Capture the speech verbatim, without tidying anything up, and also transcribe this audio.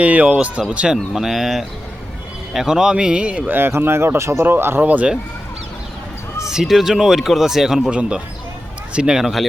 এই অবস্থা, বুঝছেন? মানে এখনও আমি এখন এগারোটা সতেরো আঠারো বাজে, সিটের জন্য ওয়েট করতেছি এখন পর্যন্ত, সিট না কেন খালি।